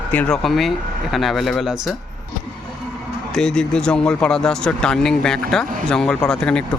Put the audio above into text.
তিন রকমই এখানে অ্যাভেলেবেল আছে। তো এই দিক দিয়ে জঙ্গলপাড়াতে আসছে টার্নিং ব্যাকটা, জঙ্গলপাড়া থেকে একটু।